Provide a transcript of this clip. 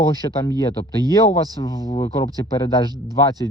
що там є. Тобто є у вас в коробці передач 20.